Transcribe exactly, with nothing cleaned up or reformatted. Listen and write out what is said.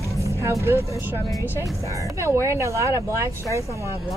how good their strawberry shakes are. I've been wearing a lot of black shirts on my vlog.